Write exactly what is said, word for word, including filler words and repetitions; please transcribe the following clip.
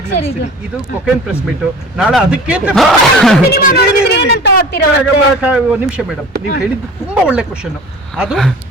ಇದು cocaine press meet ನಾಳೆ ಅದಕ್ಕೆ ಅಂತ ಸಿನಿಮಾ ನೋಡಿದ್ರೆ ಏನಂತ ಹಾಕ್ತೀರಾ ಮತ್ತೆ? ಒಂದ್ ನಿಮಿಷ ಮೇಡಮ್, ನೀವು ಹೇಳಿದ್ದು ತುಂಬಾ ಒಳ್ಳೆ ಕ್ವಶನ್ ಅದು.